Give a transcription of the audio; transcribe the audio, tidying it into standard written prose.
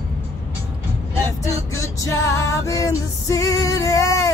Left a good job in the city.